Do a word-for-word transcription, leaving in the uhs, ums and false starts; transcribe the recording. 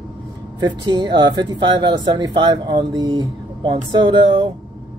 fifteen, uh, fifty-five out of seventy-five on the Juan Soto.